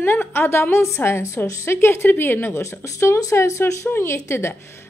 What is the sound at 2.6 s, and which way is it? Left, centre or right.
A woman's voice, left.